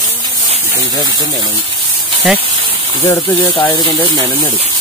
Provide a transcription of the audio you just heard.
ഇപ്പം ഇതെടുത്ത് മെനയും. ഇതെടുത്ത് കായൽ കൊണ്ട് മെനഞ്ഞെടുക്കും.